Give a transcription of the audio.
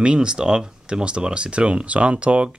Minst av, det måste vara citron. Så antag.